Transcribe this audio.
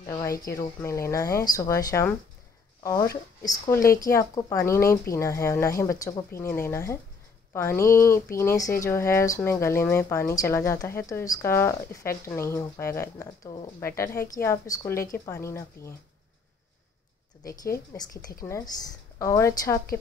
दवाई के रूप में लेना है सुबह शाम। और इसको लेके आपको पानी नहीं पीना है और ना ही बच्चों को पीने देना है। पानी पीने से जो है उसमें गले में पानी चला जाता है तो इसका इफ़ेक्ट नहीं हो पाएगा इतना, तो बेटर है कि आप इसको लेके पानी ना पिएं। तो देखिए इसकी थिकनेस और अच्छा आपके।